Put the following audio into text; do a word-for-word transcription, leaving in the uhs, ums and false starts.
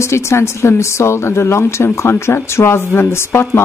Mostly tantalum is sold under long-term contracts rather than the spot market.